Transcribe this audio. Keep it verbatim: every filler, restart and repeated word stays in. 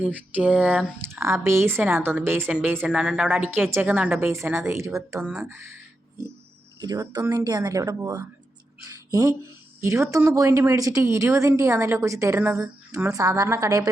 Gift ആ ബേസനാന്ന് തോന്നുന്നു. ബേസൻ ബേസൻ എന്നാണ് അവിടെ അടുക്കി വെച്ചേക്കുന്നുണ്ട് ബേസൻ. അത് ഇരുപത്തൊന്ന് ഇരുപത്തൊന്നിന്റെ ആണല്ലോ. എവിടെ പോവാ? ഏ ഇരുപത്തൊന്ന് പോയിൻറ്റ് മേടിച്ചിട്ട് ഇരുപതിന്റെ ആണല്ലോ കൊച്ചു തരുന്നത്. നമ്മൾ സാധാരണ കടയിൽ പോയി.